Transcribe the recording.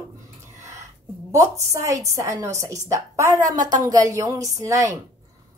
Both sides sa isda para matanggal yung slime.